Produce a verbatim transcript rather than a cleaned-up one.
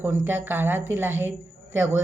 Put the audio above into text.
कोणत्या काळातील आहेत ते अगोदर.